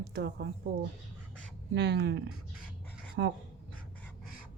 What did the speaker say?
ตัวของปู 16